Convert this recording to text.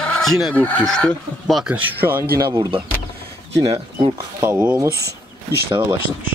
Yine gurk düştü. Bakın şu an yine burada. Yine gurk tavuğumuz işleme başlamış.